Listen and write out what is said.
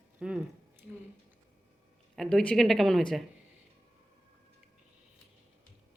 হুম। আর দই চিকেনটা কেমন হয়েছে?